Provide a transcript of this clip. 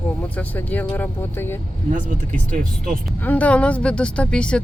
Це все діло працює. У нас би такий стоїв 100. Да, у нас би до 150.